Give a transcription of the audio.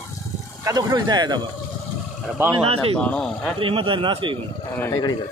का तो खटो जाए था। अरे बाणो है, बाणो। तेरी हिम्मत है, नाश करी दूं। अरे। खड़ी कर।